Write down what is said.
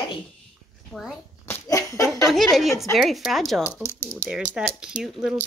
What? Don't hit it. It's very fragile. Oh, there's that cute little